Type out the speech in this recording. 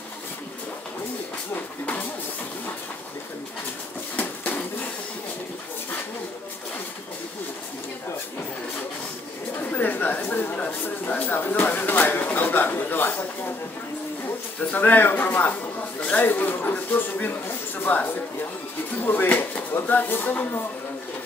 Не переждай, не переждай, не переждай. Да, визивай, визивай його на удар, визивай. Заставляй його промахувати, заставляй його робити те, щоб він ошибався. І ви отак, от воно.